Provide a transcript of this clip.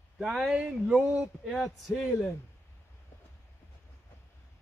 Dein Lob erzählen.